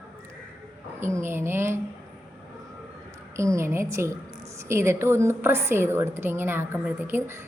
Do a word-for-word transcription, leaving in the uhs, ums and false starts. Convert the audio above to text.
ഇങ്ങനെ ഇങ്ങനെ ചെയ്യും. ചെയ്തിട്ട് ഒന്ന് പ്രസ് ചെയ്ത് കൊടുത്തിട്ട് ഇങ്ങനെ ആക്കുമ്പോഴത്തേക്ക്.